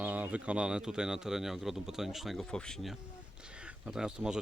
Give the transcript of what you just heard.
Wykonane tutaj na terenie Ogrodu Botanicznego w Powsinie. Natomiast tu może